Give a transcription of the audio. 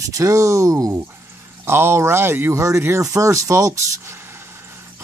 2. All right, you heard it here first, folks.